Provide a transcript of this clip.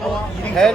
Her.